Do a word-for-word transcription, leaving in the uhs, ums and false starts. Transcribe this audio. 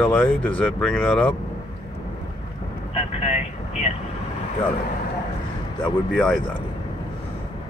L A, does that bring that up? Okay, yes. Got it. That would be I then.